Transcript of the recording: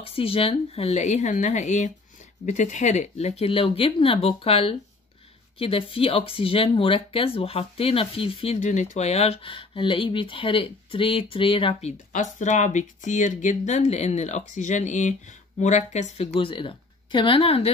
أكسجين هنلاقيها انها إيه؟ بتتحرق. لكن لو جبنا bocal كده فيه أكسجين مركز وحطينا فيه ال fil de nettoyage هنلاقيه بيتحرق très très rapide، أسرع بكتير جدا، لأن الأكسجين إيه؟ مركز في الجزء ده. كمان عندنا.